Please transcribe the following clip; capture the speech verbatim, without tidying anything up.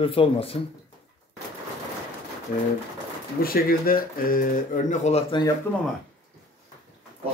Olmasın. Ee, bu şekilde e, örnek olaraktan yaptım ama.